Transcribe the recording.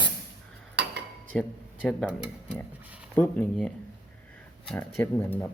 เช็ดแบบนี้เนี่ยปุ๊บอย่างเงี้ย เช็ดเหมือนแบบ